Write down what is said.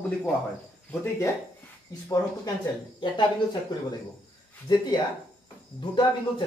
বুলি কোৱা হয়। গতিকে স্পৰ্শকটো কেঞ্চেল, এটা বিন্দুত ছেদ কৰিব লাগিব। যেতিয়া দুটা বিন্দুত।